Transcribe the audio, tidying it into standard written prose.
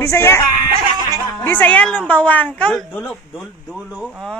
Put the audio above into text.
Bisaya. Bisaya lumbawang. Kau Dulu, dulu, dulu. Oh.